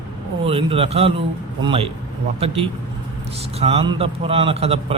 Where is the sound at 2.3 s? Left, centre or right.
Centre.